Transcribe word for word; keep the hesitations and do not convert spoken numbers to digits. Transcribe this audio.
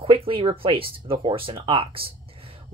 Quickly replaced the horse and ox.